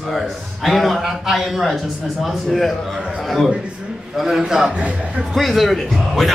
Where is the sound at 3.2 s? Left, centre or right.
Centre.